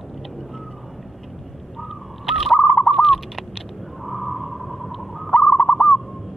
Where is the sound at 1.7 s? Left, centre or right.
Centre.